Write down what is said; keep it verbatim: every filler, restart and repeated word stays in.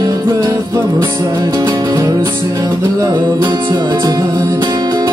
Your breath by my side, Paris in the love we try to hide.